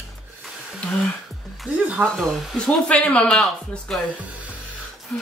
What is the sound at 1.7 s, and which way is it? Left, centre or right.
Speech, centre.